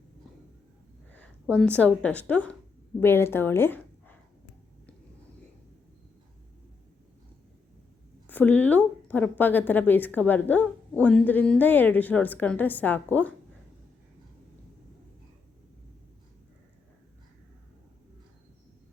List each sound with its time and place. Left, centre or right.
1.5 s a woman's voice: centre
8.3 s a woman's voice: centre